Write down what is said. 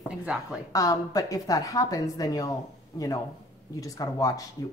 Exactly. But if that happens, then you'll, you know, you just got to watch. You